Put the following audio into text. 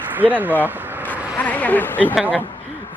เยันนั่นบ่ อันไหนอย่างนั้น อีหยังกัน